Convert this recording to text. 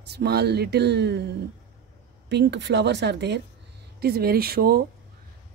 Small little pink flowers are there. It is very show.